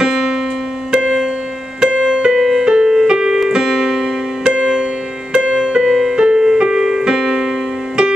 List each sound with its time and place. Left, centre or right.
0.0 s music: centre
0.9 s keyboard: centre
2.4 s music: centre